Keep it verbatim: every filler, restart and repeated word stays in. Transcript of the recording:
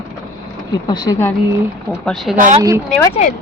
এপাশে গাড়ি, ওপাশে গাড়ি। নেমেছেন?